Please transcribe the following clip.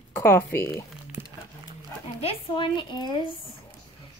Coffee. And this one is.